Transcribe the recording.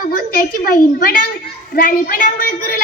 बघून त्याची बहीण पण राणी पण आंघोळ करू.